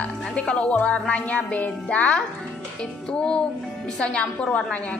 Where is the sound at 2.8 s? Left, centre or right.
Centre.